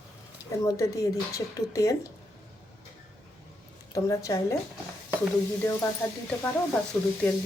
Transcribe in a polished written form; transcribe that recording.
এর মধ্যে দিয়ে দিচ্ছি একটু তেল। তোমরা চাইলে শুধু ঘি দিয়েও বাঘার দিতে পারো বা শুধু তেল।